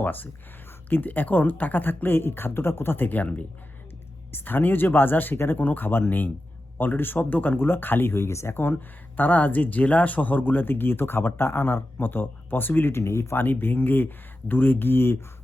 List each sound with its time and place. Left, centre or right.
0.0 s speech: left
8.1 s speech: left
9.1 s speech: left
12.9 s speech: left
13.3 s speech: left